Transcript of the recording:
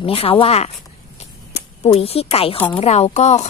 ไหมคะว่า ปุ๋ยขี้ไก่ของเราก็